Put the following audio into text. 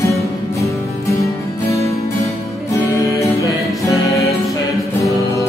Gdy klęczę przed